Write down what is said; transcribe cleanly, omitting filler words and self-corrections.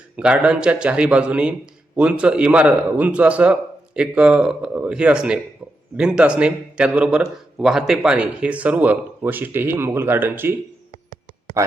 गार्डनच्या चारही बाजूनी उंच इमारत, उंच असं एक हे असणे, भिंत असणे, त्याचबरोबर वाहते पाणी, हे सर्व वैशिष्ट्ये ही मुघल गार्डनची.